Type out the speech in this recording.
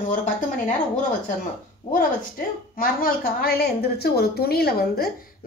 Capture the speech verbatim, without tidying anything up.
ஒரு பத்து மணி நேரம் ஊற வச்சிடணும். ஊற வச்சுட்டு மறுநாள் காலையில் எந்திரிச்சு ஒரு துணியில் வந்து.